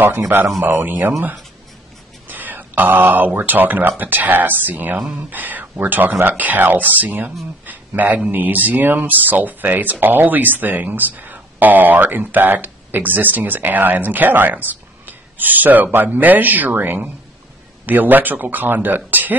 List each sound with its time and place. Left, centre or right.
0.3 s speech: right
2.2 s speech: right